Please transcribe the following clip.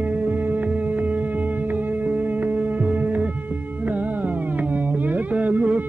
రావెతలు.